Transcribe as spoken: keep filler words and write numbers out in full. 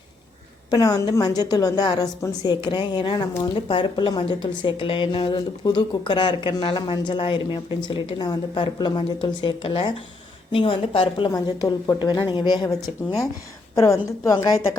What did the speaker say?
இப்போ நான் வந்து மஞ்சத்தூள் வந்து அரை ஸ்பூன் சேர்க்குறேன். ஏன்னா நம்ம வந்து பருப்பில் மஞ்சத்தூள் சேர்க்கலை. ஏன்னா அது வந்து புது குக்கராக இருக்கிறனால மஞ்சள் ஆயிருமே அப்படின்னு சொல்லிட்டு நான் வந்து பருப்பில் மஞ்சத்தூள் சேர்க்கலை. நீங்கள் வந்து பருப்பில் மஞ்சத்தூள் போட்டு வேணால் நீங்கள் வேக வச்சுக்கோங்க. அப்புறம் வந்து வெங்காயத்தை.